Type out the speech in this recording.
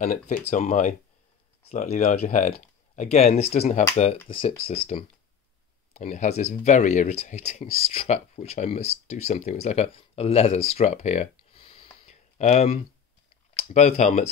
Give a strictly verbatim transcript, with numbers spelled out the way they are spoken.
And it fits on my slightly larger head. Again, this doesn't have the, the S I P system, and it has this very irritating strap, which I must do something with. It's like a, a leather strap here. Um, both helmets.